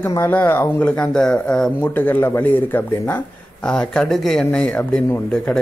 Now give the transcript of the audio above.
மேலே அவங்களுக்கு அந்த மூட்டுகளில் வலி இருக்குது அப்படின்னா கடுகு எண்ணெய் அப்படின்னு உண்டு.